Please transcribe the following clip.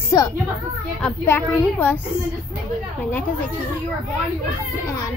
So, I'm back on the bus. My neck is itchy. And